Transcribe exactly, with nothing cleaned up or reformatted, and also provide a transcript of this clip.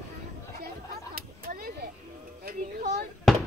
She has a pop socket. What is it? Because.